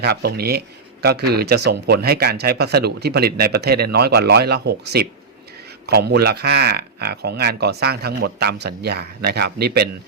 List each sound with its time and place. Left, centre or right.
0.0 s speech: right